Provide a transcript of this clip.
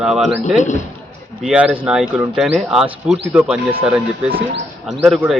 రావాలంటే బీఆర్ఎస్ నాయకులు ఉంటేనే ఆ స్ఫూర్తితో పనిచేస్తారని చెప్పేసి అందరూ కూడా.